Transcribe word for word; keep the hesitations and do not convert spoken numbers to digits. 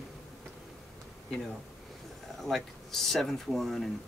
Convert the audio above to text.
You know, like seventh one and.